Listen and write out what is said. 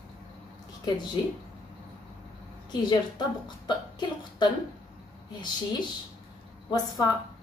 كي كتجي كيجي رطب كي القطن هشيش. وصفه.